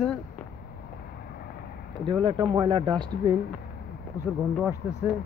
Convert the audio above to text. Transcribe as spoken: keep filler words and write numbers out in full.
এটা হলো একটা ময়লা ডাস্টবিন, প্রচুর গন্ধ আসতেছে।